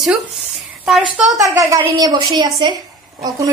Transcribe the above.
তার তো তার গাড়ি নিয়ে বসেই আছে, ও কোনো।